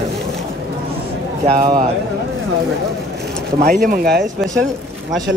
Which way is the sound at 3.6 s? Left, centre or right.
Right.